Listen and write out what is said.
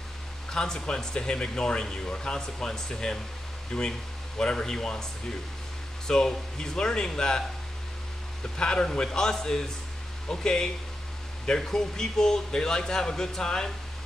Consequence to him ignoring you or consequence to him doing whatever he wants to do. So he's learning that the pattern with us is, okay, they're cool people, they like to have a good time.